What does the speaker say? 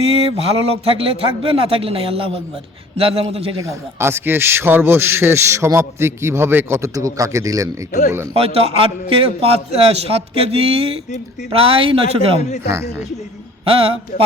ভালো লোক থাকলে থাকবে, না থাকলে নাই। আল্লাহ আকবার, যার যার মতন সেটা খাওয়া। আজকে সর্বশেষ সমাপ্তি কিভাবে, কতটুকু কাকে দিলেন একটু বলেন। হয়তো 8 কে 5 7 কেজি প্রায় 900 গ্রাম। হ্যাঁ। হ্যাঁ।